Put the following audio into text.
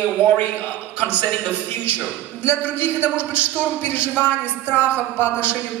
Worry concerning the future. Для других это может быть шторм переживаний, страхов по отношению к